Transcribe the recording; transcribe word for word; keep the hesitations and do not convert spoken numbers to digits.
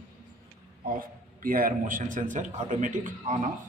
Off P I R motion sensor, automatic on off.